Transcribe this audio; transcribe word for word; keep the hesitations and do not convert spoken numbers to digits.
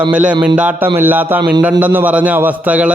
തമ്മിൽ മിണ്ടാട്ടമില്ലാത്ത, മിണ്ടണ്ടെന്ന് പറഞ്ഞ അവസ്ഥകൾ.